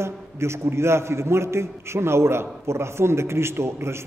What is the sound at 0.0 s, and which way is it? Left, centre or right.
A man's voice, right.